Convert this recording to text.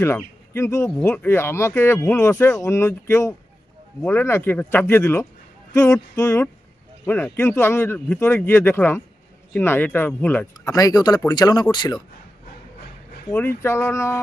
ছিলাম, কিন্তু ভুল আমাকে ভুল বসে অন্য কেউ বলে না কি চাপিয়ে দিল, তুই উঠ তুই উঠ, বুঝলে? কিন্তু আমি ভিতরে গিয়ে দেখলাম কি না, এটা ভুল আছে। আপনাকে কেউ তাহলে পরিচালনা করছিল? পরিচালনা।